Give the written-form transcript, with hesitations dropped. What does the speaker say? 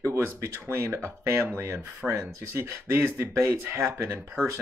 It was between a family and friends. You see, these debates happen in person.